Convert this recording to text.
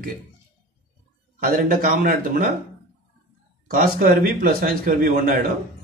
அது ரெண்டும் காமனாக எடுத்தோம்னா cos square B plus sin square B 1 ஆகிடும்.